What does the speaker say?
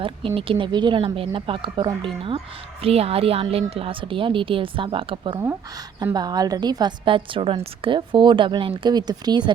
இன்றைக்கி இந்த வீடியோவில் நம்ம என்ன பார்க்க போகிறோம் அப்படின்னா, ஃப்ரீ ஆரி ஆன்லைன் கிளாஸுடைய டீட்டெயில்ஸ் தான் பார்க்க போகிறோம். நம்ம already first batch ஸ்டூடெண்ட்ஸ்க்கு 499க்கு வித் ஃப்ரீ.